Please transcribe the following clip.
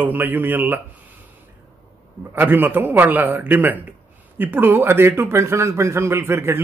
ఉన్న యూనియన్ల అభిమతం, వాళ్ళ డిమాండ్. ఇప్పుడు అది ఎటు pension and pension welfare.